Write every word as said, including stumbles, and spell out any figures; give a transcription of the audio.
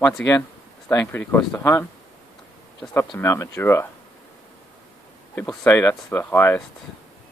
Once again, staying pretty close to home, just up to Mount Majura. People say that's the highest.